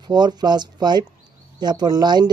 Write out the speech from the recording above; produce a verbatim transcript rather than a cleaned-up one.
Four plus five, यहाँ पर nine.